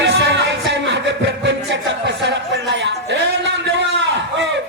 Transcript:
सांगायचं आहे, माग प्रपंचाचा पसारा पडला या. ए नामदेवा. हो.